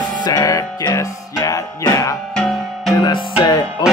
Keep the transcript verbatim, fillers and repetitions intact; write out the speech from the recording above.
Circus, yeah, yeah. Then I say, oh.